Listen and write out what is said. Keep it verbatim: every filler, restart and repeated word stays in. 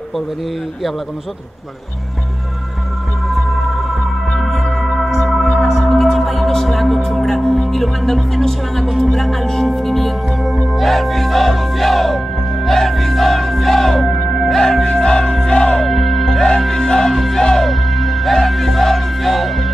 Por venir y hablar con nosotros. Vale. Porque este país no se va a acostumbrar y los andaluces no se van a acostumbrar al sufrimiento. Delphi Solución, Delphi Solución, Delphi Solución, Delphi Solución, Delphi Solución.